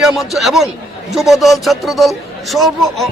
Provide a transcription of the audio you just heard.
মঞ্চ এবং যুবদল, ছাত্রদল সর্ব।